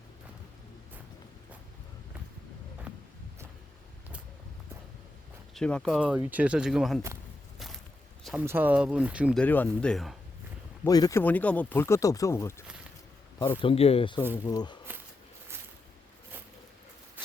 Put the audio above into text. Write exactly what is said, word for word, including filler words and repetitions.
지금 아까 위치에서 지금 한 삼, 사 분 지금 내려왔는데요. 뭐 이렇게 보니까 뭐 볼 것도 없어. 뭐. 바로 경계에서 그.